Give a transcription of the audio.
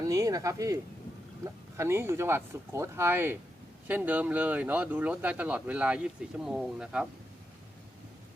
นี้นะครับพี่ คันนี้อยู่จังหวัดสุโขทัยเช่นเดิมเลยเนาะดูรถได้ตลอดเวลา 24 ชั่วโมงนะครับ